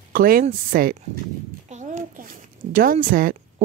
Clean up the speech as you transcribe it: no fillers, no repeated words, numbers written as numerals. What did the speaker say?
Clint said. John said.